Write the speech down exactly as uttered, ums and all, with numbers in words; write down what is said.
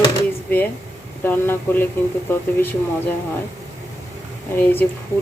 ভিজবে রান্না করলে কিন্তু তত বেশি মজা হয়। আর এই যে ফুল।